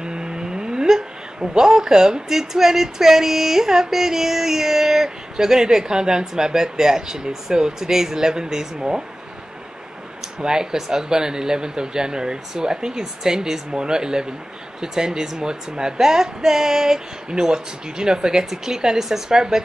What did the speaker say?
Welcome to 2020. Happy New Year. So we're going to do a countdown to my birthday actually. So today is 11 days more, right? Because I was born on the 11th of January. So I think it's 10 days more, not 11. So 10 days more to my birthday. You know what to do. Do not forget to click on the subscribe button.